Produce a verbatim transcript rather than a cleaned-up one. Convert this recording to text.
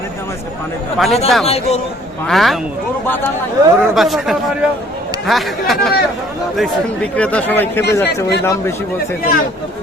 পানির দাম। হ্যাঁ, গরুর বাজার। হ্যাঁ, দেখছেন বিক্রেতা সবাই খেপে যাচ্ছে, ওই দাম বেশি বলছে এর জন্য।